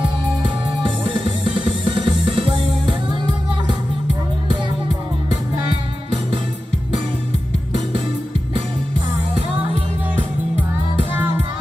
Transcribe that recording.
(no speech)